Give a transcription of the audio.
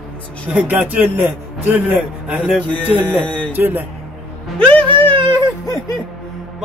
C'est chaud. Gars, tu es laid, tu es laid. Enlève, tu es laid, tu es laid.